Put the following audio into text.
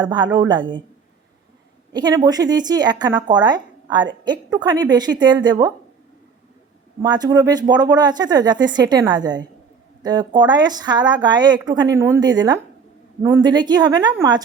আর ভালোও লাগে। এখানে বসিয়ে দিয়েছি একখানা কড়াই, আর একটুখানি বেশি তেল দেব। মাছগুলো বেশ বড় বড় আছে তো, যাতে সেটে না যায়। তো কড়াইয়ে সারা গায়ে একটুখানি নুন দিয়ে দিলাম। নুন দিলে কি হবে না, মাছ।